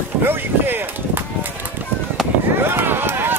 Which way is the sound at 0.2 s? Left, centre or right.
Right.